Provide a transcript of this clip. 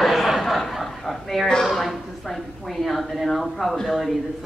Mayor, I would just like to point out that in all probability, this